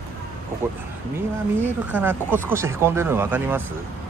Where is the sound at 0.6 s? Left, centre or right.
Centre.